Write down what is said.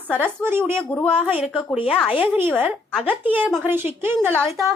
சரஸ்வதியுடைய குருவாக இருக்கக்கூடிய அயக்ரீவர் அகத்தியர் மகரிஷிக்கு இந்த லலிதா